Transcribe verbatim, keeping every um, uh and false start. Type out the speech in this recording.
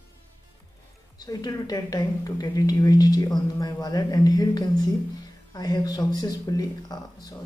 So it will take time to get it U S D T on my wallet, and here you can see I have successfully uh, so.